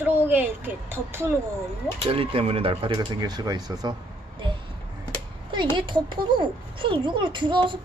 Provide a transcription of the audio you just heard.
들어오게 이렇게 덮는 거거든요. 젤리 때문에 날파리가 생길 수가 있어서. 네. 근데 얘 덮어도 그냥 이걸 들어와서.